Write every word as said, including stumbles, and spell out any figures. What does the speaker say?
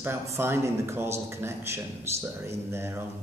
About finding the causal connections that are in their own.